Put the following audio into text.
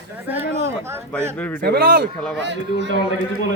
7 all. খেলা। যদি উল্টা পাল্টা কিছু বলে।